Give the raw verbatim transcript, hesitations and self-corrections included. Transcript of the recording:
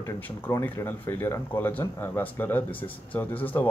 Hypertension, chronic renal failure, and collagen uh, vascular disease. So this is the